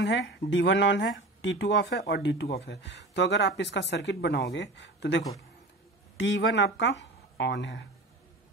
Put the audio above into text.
है, D1 on है, T2 of है और D2 of है। तो अगर आप इसका सर्किट बनाओगे तो देखो T1 आपका ऑन है।